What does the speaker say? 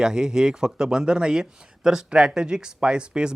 आहे. हे एक फक्त बंदर नाहीये, तर strategic spy space.